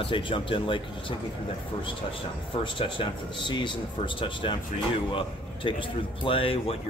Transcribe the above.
Jumped in late. Could you take me through that first touchdown? The first touchdown for the season, the first touchdown for you. Take us through the play, what